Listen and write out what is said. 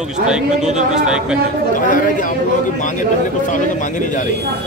Strike में 2 दिन की स्ट्राइक में है। कहा जा रहा है कि आप लोगों की मांगे पिछले कुछ सालों से मांगे नहीं जा रही हैं।